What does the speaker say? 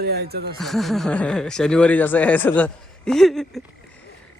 यायचं. शनिवारी जसं यायचं.